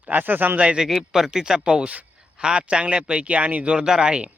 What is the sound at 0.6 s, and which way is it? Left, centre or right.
Speech, centre.